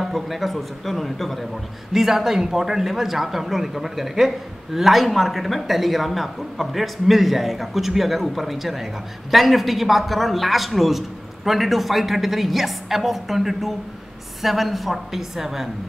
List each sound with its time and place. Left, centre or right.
0.0 s a man's voice: centre
1.9 s a man's voice: centre